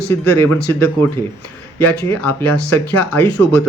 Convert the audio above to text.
सिद्ध रेवणसिद्ध कोठे याचे आपल्या सख्या आईसोबत.